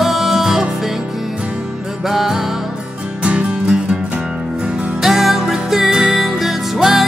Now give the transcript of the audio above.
Thinking about everything that's